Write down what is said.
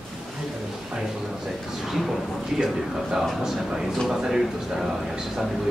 はい、ありがとうございました。主人公のポルフィリアという方、もしなんか映像化されるとしたら、役者さんでどう